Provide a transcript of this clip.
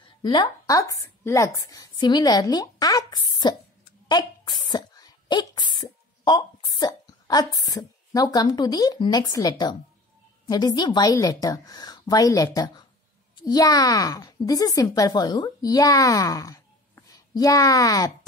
L, X, Lux. Similarly, X, X, X, Ox, X. Now come to the next letter. That is the Y letter. Y letter. Yeah. This is simple for you. Yeah. Yap.